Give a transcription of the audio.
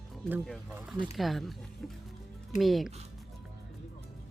ดูบรรยากาศ เมฆ